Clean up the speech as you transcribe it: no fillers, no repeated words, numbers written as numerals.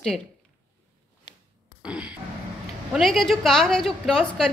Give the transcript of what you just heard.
उन्होंने कहा जो कार है जो क्रॉस कर।